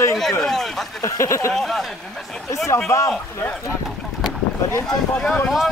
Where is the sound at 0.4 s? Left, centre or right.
Centre.